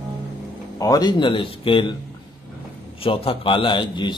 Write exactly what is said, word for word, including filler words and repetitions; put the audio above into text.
Original scale चौथा काला है, जी।